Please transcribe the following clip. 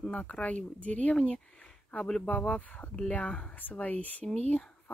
На краю деревни, облюбовав для своей семьи.